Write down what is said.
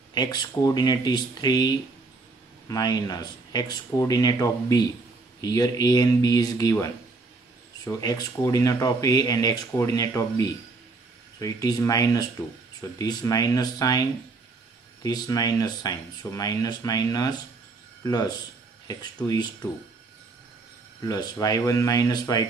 X coordinate is 3 minus x coordinate of B. Here A and B is given. So x coordinate of A and x coordinate of B. So it is minus 2. So this minus sign, this minus sign. So minus minus plus, x2 is 2 plus y1 minus y2.